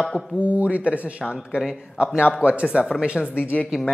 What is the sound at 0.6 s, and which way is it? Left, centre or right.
Speech, right.